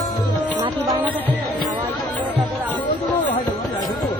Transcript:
নাতি বায়না করছে।